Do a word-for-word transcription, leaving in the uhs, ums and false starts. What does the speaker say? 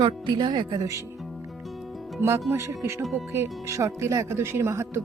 ষটতিলা একাদশী। মাঘ মাসের কৃষ্ণপক্ষে ষটতিলা একাদশীর মাহাত্ম্য।